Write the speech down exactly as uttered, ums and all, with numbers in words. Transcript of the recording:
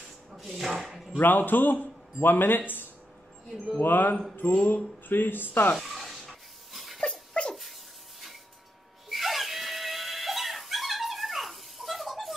Okay, yeah, I can. Round two, one minute. One, two, three, start.